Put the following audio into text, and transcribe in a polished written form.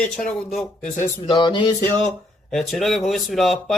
촬영 감독 예수였습니다. 안녕히 계세요. 예, 저녁에 보겠습니다.